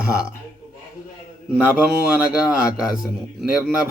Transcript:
నభము అనగా ఆకాశము. నిర్నభ.